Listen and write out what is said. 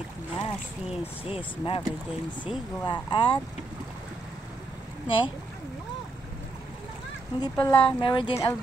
Na si Sis Mary Jane Sigua at ne? Hindi pala, Mary Jane.